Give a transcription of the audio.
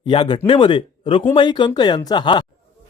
या घटनेमध्ये रखुमाई कंक यांचा हात.